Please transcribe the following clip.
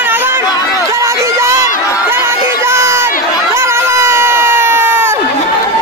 Sir, এগিয়ে যান sir, এগিয়ে যান স্যার, আগান।